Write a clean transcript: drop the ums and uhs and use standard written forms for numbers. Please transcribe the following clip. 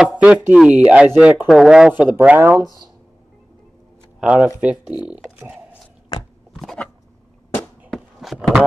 Of 50, Isaiah Crowell for the Browns. Out of 50. All